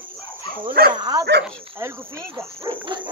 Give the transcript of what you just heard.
تقول يا عبد هيلقوا في إيدك.